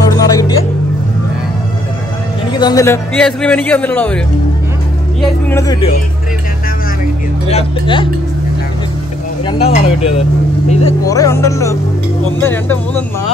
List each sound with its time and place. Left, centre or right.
0.1 s music: centre
2.6 s a man's voice: centre
5.2 s speech: centre
7.4 s speech: centre
9.5 s speech: centre